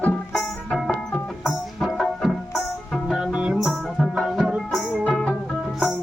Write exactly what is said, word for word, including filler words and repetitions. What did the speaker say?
জানি মনত নাই মোর।